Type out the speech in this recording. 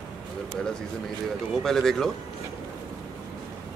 अगर पहला सीजन नहीं देखा तो वो पहले देख लो।